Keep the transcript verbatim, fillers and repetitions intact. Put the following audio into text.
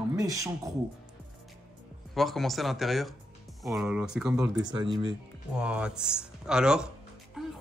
Un méchant croc. Voir comment c'est à l'intérieur. Oh là là, c'est comme dans le dessin animé. What? Alors?